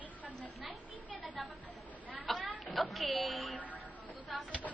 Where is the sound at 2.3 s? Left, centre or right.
Centre.